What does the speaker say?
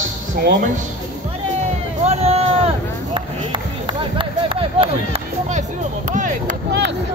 São homens? Bora! Vai, vai, vai, vai, bora! Mais uma, vai, tá quase!